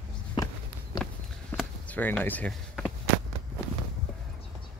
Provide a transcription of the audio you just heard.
It's very nice here.